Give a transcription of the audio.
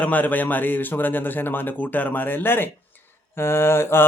പയ്യന്മാർ, വിഷ്ണുപുരം ചന്ദ്രശേഖരൻ മകന്റെ കൂട്ടുകാരന്മാരെ എല്ലാവരെയും.